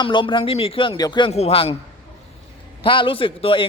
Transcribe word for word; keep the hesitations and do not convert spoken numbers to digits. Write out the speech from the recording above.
ามล้มทั้งที่มีเครื่องเดี๋ยวเครื่องครูพัง ถ้ารู้สึกตัวเอง